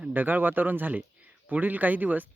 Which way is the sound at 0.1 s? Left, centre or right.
Right.